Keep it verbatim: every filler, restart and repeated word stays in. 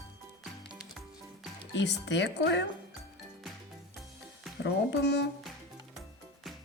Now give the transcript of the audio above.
І стекою робимо.